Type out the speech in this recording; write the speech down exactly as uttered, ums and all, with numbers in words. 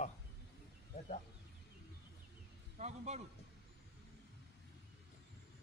Eta. Kakumbaru.